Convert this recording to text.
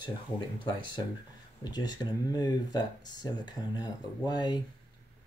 To hold it in place. So we're just going to move that silicone out of the way.